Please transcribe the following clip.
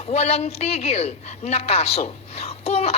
Walang tigil na kaso. Kung